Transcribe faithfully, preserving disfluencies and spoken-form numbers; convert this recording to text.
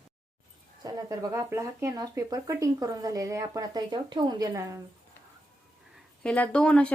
चला तर बघा, आपला हा canvas paper cutting करून झालेला आहे. आपण आता याच्यावर ठेवून देणार आहोत. ह्याला दोन अशा.